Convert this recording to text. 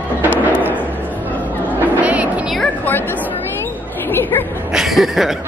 Hey, can you record this for me? Can you?